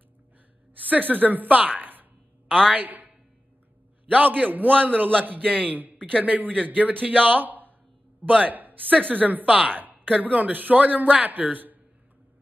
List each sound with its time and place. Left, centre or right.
0.7 s a woman's voice: right
2.4 s a sound: centre
2.7 s a woman's voice: right